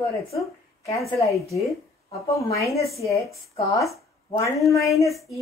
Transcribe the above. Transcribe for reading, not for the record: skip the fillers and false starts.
Power எக்ஸும் cancel ஆயிட்டு, அப்போ minus x cos 1 minus e.